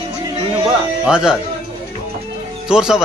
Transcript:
सुन्नुभयो? हजुर, चोर्छ।